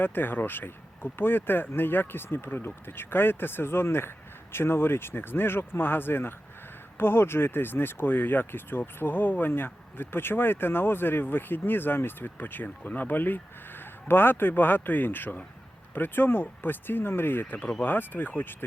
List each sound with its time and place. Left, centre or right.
0.0 s speech: left